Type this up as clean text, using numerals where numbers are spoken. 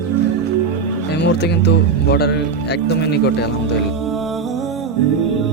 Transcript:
এই মুহূর্তে কিন্তু বর্ডারের একদমই নিকটে আলহামদুলিল্লাহ।